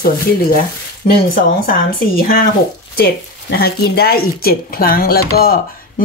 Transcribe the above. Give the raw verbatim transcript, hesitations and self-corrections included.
ส่วนที่เหลือหนึ่ง สอง สาม สี่ ห้า หก เจ็ดนะคะกินได้อีกเจ็ดครั้งแล้วก็